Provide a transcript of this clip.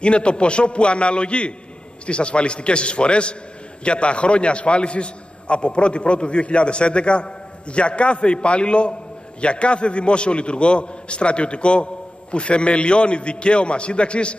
Είναι το ποσό που αναλογεί στις ασφαλιστικές εισφορές για τα χρόνια ασφάλισης από 1η Πρώτου 2011 για κάθε υπάλληλο, για κάθε δημόσιο λειτουργό στρατιωτικό που θεμελιώνει δικαίωμα σύνταξης.